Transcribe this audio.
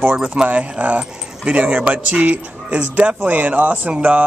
Bored with my video here, but she is definitely an awesome dog.